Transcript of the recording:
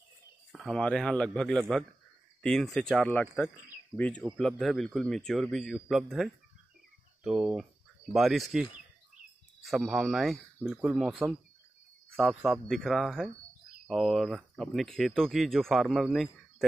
हमारे यहाँ लगभग 3 से 4 लाख तक बीज उपलब्ध है, बिल्कुल मैच्योर बीज उपलब्ध है। तो बारिश की संभावनाएं, बिल्कुल मौसम साफ साफ दिख रहा है और अपने खेतों की जो फार्मर ने।